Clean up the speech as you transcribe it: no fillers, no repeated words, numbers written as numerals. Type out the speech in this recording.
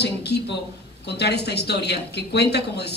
En equipo contar esta historia que cuenta, como decía,